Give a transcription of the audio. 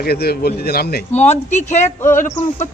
এসে বলছে যে নাম নেই। মদটি খেয়ে ওরকম।